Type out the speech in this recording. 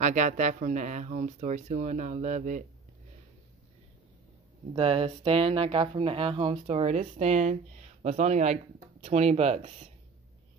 I got that from the at-home store too, and I love it. The stand I got from the at-home store, this stand was only like 20 bucks.